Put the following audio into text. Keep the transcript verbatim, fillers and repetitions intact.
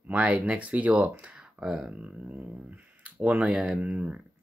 My next video um, on um,